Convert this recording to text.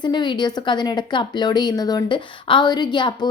വീഡിയോസൊക്കെ അതിനിടയ്ക്ക് അപ്ലോഡ് ചെയ്യുന്നതുകൊണ്ട് ആ ഒരു ഗ്യാപ്പ്.